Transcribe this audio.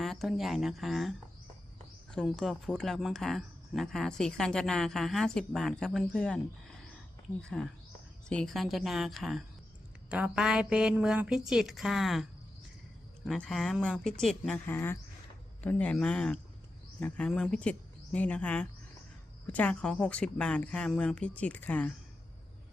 ต้นใหญ่นะคะ สูงเกือบฟุตแล้วมั้งคะนะคะ สีกาญจนาค่ะ50 บาทค่ะเพื่อนๆนี่ค่ะ สีกาญจนาค่ะ ต่อไปเป็นเมืองพิจิตรค่ะนะคะ เมืองพิจิตรนะคะ ต้นใหญ่มากนะคะ เมืองพิจิตรนี่นะคะครูจาขอ60 บาทค่ะ เมืองพิจิตรค่ะ